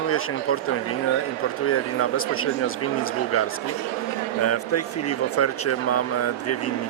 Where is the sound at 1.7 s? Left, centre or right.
Left.